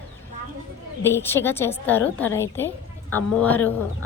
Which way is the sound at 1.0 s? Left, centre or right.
Centre.